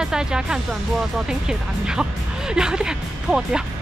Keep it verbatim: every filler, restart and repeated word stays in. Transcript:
在家看转播的时候听铁达尼号，有点破掉。